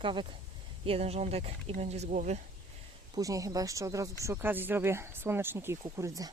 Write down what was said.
Kawek, jeden rządek i będzie z głowy. Później chyba jeszcze od razu przy okazji zrobię słoneczniki i kukurydzę.